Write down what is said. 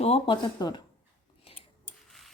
75।